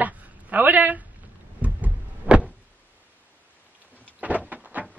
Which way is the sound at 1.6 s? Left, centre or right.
Right.